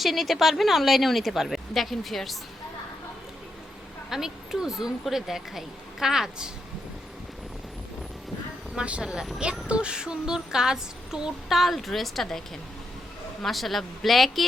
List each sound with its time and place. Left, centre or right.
0.0 s a woman's voice: centre
4.1 s speech: centre
8.7 s speech: right
11.4 s a woman's voice: centre
13.4 s a woman's voice: centre